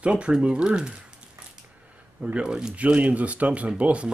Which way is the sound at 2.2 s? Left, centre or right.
Centre.